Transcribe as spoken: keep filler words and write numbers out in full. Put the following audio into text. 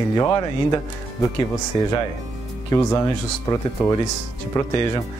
Melhor ainda do que você já é. Que os anjos protetores te protejam.